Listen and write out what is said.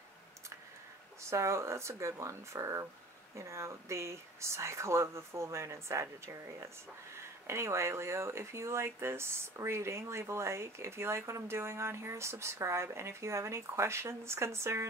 So that's a good one for, you know, the cycle of the full moon in Sagittarius. Anyway, Leo, if you like this reading, leave a like. If you like what I'm doing on here, subscribe. And if you have any questions, concerns,